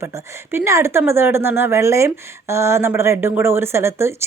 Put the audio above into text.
പിന്നെ അടുത്ത മെത്തേഡ് എന്ന് പറഞ്ഞാൽ വെള്ളയും നമ്മുടെ റെഡും കൂടെ ഒരു സ്ഥലത്ത്.